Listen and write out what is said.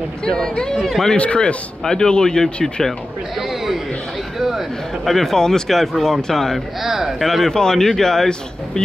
My name's Chris. I do a little YouTube channel. Hey, how you doing? I've been following this guy for a long time. Yeah. And I've been following you guys.